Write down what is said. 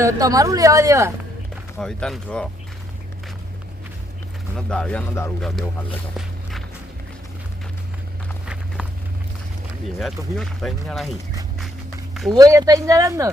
તમારું લેવા દેવા. હવે તને જો મને દારૂિયાનો દારૂ ઉડાવ દેવો હાલ તો. બે તો હિયો ત્રણ જણા હી. ઉભો એ ત્રણ જણા જ ને.